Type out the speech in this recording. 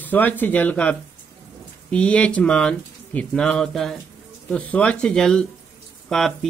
स्वच्छ जल का पीएच मान कितना होता है? तो स्वच्छ जल का